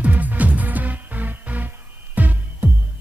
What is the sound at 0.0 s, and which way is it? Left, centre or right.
Music, right.